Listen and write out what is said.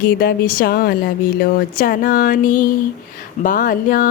വിശാലവിലോചനാനി.